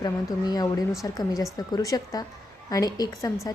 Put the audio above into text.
प्रमाण तुम्ही आवडीनुसार कमी जास्त करू शकता. आणि 1 चमचा.